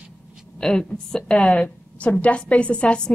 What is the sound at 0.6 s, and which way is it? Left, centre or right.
A woman's voice, centre.